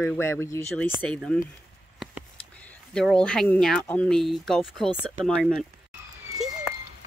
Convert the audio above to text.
Where we usually see them. They're all hanging out on the golf course at the moment.